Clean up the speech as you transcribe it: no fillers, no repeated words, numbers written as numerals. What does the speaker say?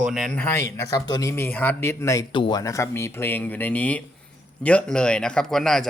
นั้นให้นะครับ ตัวนี้มีฮาร์ดดิสก์ในตัวนะครับ มีเพลงอยู่ในนี้ เยอะเลยนะครับ ก็น่าจะ